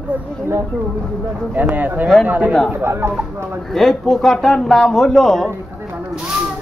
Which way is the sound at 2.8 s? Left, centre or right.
Right.